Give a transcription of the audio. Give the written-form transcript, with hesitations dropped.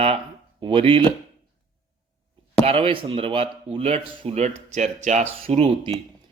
वरील कारवाई संदर्भात उलट सुलट चर्चा सुरू होती.